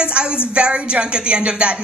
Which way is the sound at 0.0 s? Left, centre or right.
Right.